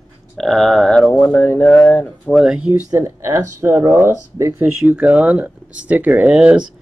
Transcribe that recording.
Out of 199 for the Houston Astros, Big Fish Yukon. Sticker is.